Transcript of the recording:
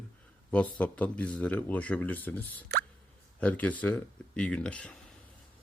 WhatsApp'tan bizlere ulaşabilirsiniz. Herkese iyi günler.